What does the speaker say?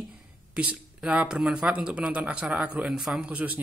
bisa bermanfaat untuk penonton Aksara Agro and Farm khususnya.